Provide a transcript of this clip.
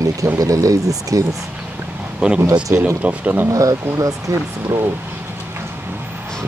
Nikiongelelea hizi skills. Kwani kuna skill ya kutafuta na Kuna skills, bro.